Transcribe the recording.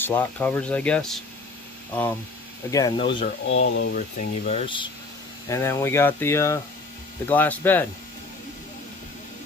Slot covers, I guess. Again, those are all over Thingiverse. And then we got the glass bed.